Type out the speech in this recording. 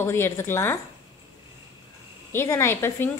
பகுதி எடுத்துக்கலாம். இதை நான் இப்போ ஃபிங்கர்